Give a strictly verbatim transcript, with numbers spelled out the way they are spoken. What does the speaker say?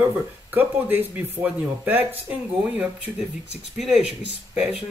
Couple days before the O P E X and going up to the V I X expiration, especially.